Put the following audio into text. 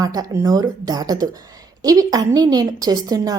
మాట నోరు దాటదు. ఇవి అన్నీ నేను చేస్తున్నాను.